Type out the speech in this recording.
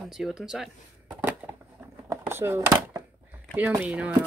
And see what's inside. So, you know me, you know I